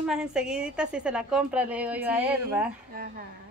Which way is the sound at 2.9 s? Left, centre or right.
Right.